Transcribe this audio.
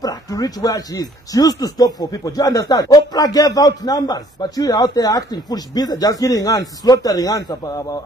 To reach where she is, she used to stop for people. Do you understand? Oprah gave out numbers, but you are out there acting foolish, busy just killing ants, slaughtering ants.